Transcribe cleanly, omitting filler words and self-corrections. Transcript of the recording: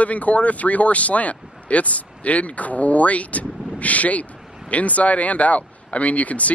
Living quarter 3-horse slant. It's in great shape, inside and out. I mean, you can see.